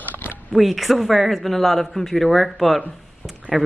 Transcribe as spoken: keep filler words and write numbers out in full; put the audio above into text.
Week so far has been a lot of computer work, but every